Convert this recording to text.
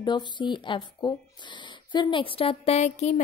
Of CF को। फिर next आता है कि।